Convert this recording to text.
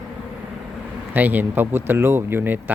ให้เห็นพระพุทธรูปอยู่ใน